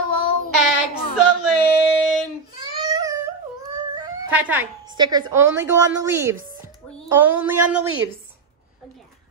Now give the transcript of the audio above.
Excellent. TyTy, stickers only go on the leaves. Only on the leaves. Okay.